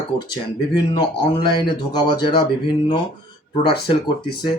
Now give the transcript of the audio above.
করছেন, বিভিন্ন অনলাইনে ধোঁকাবাজেরা বিভিন্ন প্রোডাক্ট সেল করতেছে।